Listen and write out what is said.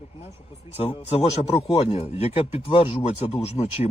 Документ, що посвідчує Це ваше прохання, яке підтверджуватися должно чим.